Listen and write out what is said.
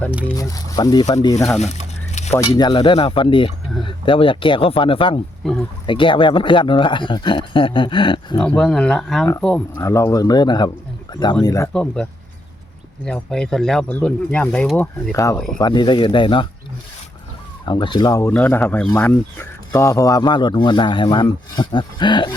ฝันดีอยู่ ฝันดี ฝันดีนะครับนะ พ่อยืนยันแล้วเด้อนะ ฝันดี แต่ว่าอยากแก้ความฝันให้ฟัง แต่แก้แบบมันเคลื่อนนั่นละ ลองเบิ่งหั่นละ หามันโฟม เอาลองเบิ่งเด้อนะครับ ตามนี้แหละ โฟมก็แล้วไปซั่นแล้ว บรรลุนยามใดบ่ ครับ ฝันดีได้เกินได้เนาะ เอาก็สิรอเด้อนะครับ ให้มันต่อ เพราะว่ามาโลดงวดหน้าให้มัน